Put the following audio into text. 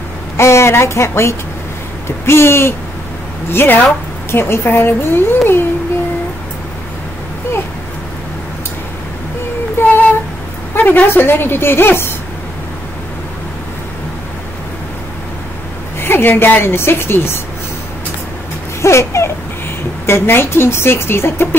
And I can't wait to be, you know, can't wait for Halloween. And, yeah. And, I've been also learning to do this. I learned that in the 60s. The 1960s, like the